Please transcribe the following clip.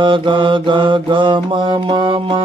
ग ग ग म म म।